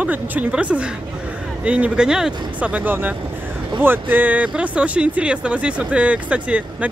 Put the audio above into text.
Ничего не просят и не выгоняют, самое главное. Вот, просто очень интересно. Вот здесь вот, кстати, на